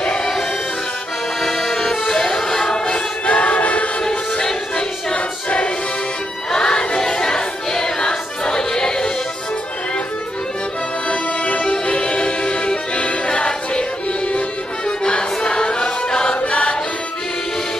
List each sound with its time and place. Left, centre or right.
0.2 s music: centre
1.4 s accordion: centre
2.8 s music: left
4.4 s music: centre
5.1 s music: left
6.5 s choir: centre
11.1 s music: left